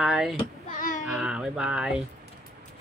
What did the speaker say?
ย บาย บ๊ายบาย